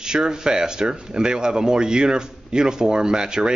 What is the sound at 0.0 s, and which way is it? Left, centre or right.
Speech, centre.